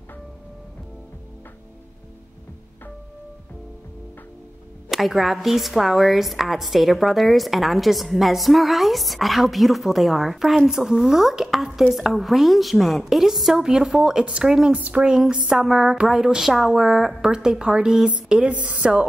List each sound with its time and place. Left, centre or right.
4.9 s a woman's voice: centre
14.7 s speech: right
15.0 s speech: centre
15.5 s a woman's voice: centre
18.5 s speech: right